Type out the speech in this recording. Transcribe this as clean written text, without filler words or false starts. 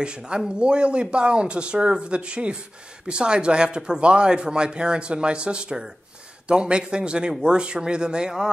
I'm loyally bound to serve the chief. Besides, I have to provide for my parents and my sister. Don't make things any worse for me than they are.